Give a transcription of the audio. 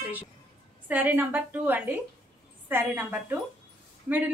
Sari number 2 అండి. Sari number 2 middle.